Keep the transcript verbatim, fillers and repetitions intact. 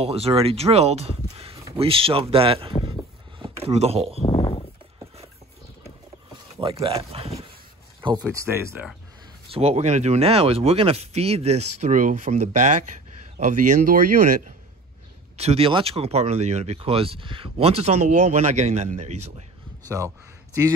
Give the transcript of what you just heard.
Is already drilled. We shove that through the hole like that. Hopefully it stays there. So what we're gonna do now is we're gonna feed this through from the back of the indoor unit to the electrical compartment of the unit, because once it's on the wall, we're not getting that in there easily. So it's easier.